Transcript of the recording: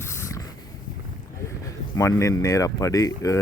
மண்ணின் நேரப்படி.